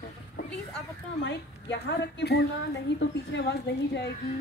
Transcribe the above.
Please आप अपना mic यहाँ रख के बोलना, नहीं तो पीछे आवाज़ नहीं जाएगी।